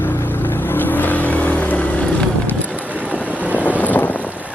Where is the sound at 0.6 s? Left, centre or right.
Left.